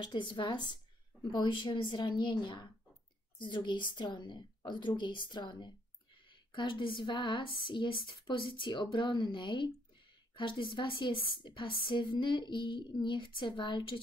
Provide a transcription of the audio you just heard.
Każdy z Was boi się zranienia z drugiej strony, od drugiej strony. Każdy z Was jest w pozycji obronnej, każdy z Was jest pasywny i nie chce walczyć.